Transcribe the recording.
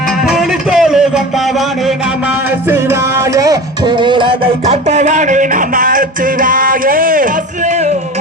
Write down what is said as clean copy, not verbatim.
புலித்தோலு கொண்டவனே நம சிவாய, பூவுலகை காப்பவனே நம சிவாய.